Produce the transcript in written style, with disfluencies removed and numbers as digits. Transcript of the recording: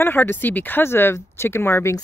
Kind of hard to see because of chicken wire being